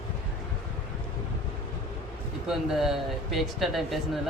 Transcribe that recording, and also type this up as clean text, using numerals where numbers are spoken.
இப்போ extra time பேசுனதில்.